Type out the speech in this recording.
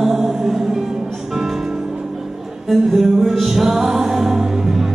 And there were chimes.